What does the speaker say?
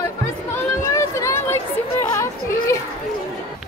My first followers, and I'm like super happy.